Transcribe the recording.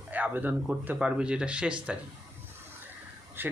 আবেদন করতে পারবে, যেটা শেষ তারিখ।